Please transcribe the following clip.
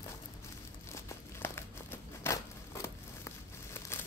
(no speech)